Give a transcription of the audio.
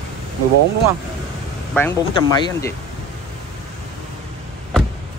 14 đúng không? Bán 400 mấy anh chị.